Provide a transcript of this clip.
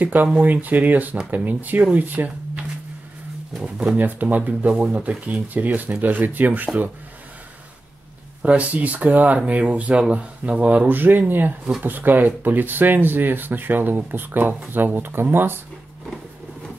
Кому интересно, комментируйте. Вот, бронеавтомобиль довольно-таки интересный, даже тем, что российская армия его взяла на вооружение, выпускает по лицензии. Сначала выпускал завод КАМАЗ.